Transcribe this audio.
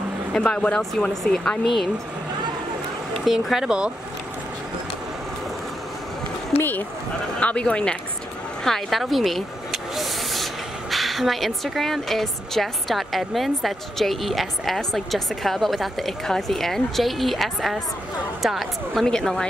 And by what else you want to see, I mean the incredible me. I'll be going next. Hi, that'll be me. My Instagram is jess.edmonds. That's J-E-S-S, like Jessica, but without the ika at the end. J-E-S-S dot, let me get in the light.